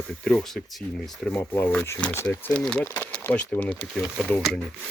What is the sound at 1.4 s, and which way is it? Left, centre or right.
Speech, left.